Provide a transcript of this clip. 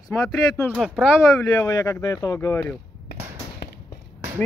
Смотреть нужно вправо и влево, я когда этого говорил.